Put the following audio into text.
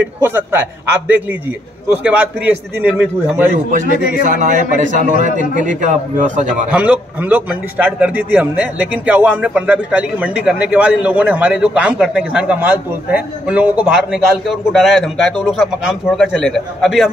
हो सकता है, आप देख लीजिए। तो उसके बाद फिर ये स्थिति निर्मित हुई। हमारी उपज लेके किसान आए, परेशान हो रहे हैं, तो इनके लिए क्या व्यवस्था जमा रहे हैं? हम लोग मंडी स्टार्ट कर दी थी हमने, लेकिन क्या हुआ, हमने 15-20 टाली की मंडी करने के बाद इन लोगों ने हमारे जो काम करते हैं, किसान का माल तोलते हैं, उन लोगों को बाहर निकाल के उनको डराया धमकाया, तो वो लोग सब मकाम छोड़कर चले गए। अभी हम।